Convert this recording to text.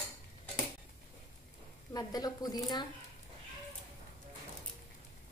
మధ్యలో పుదీనా.